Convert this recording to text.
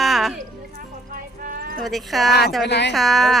ะ สวัสดีค่ะ สวัสดีค่ะ